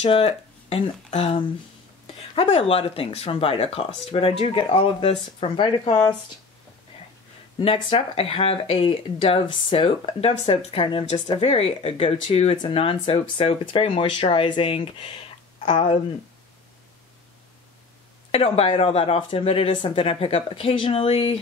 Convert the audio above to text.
And I buy a lot of things from Vitacost, but I do get all of this from Vitacost. Next up, I have a Dove soap. Dove soap's kind of just a very go-to. It's a non-soap soap. It's very moisturizing. I don't buy it all that often, but it is something I pick up occasionally.